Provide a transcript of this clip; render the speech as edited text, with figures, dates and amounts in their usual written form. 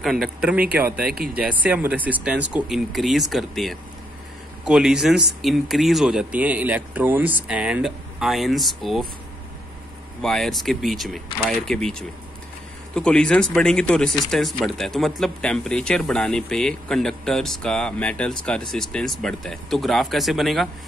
Conductor में क्या होता है कि जैसे हम रेसिस्टेंस को इंक्रीज करते हैं, कोलिजन्स इंक्रीज हो जाती हैं electrons and ions of wires के बीच में, वायर के बीच में। तो कोलिजन्स बढ़ेंगी तो रेसिस्टेंस बढ़ता है। तो मतलब टेम्परेचर बढ़ाने पे कंडक्टर्स का, मेटल्स का रेसिस्टेंस बढ़ता है। तो ग्राफ कैसे बनेगा?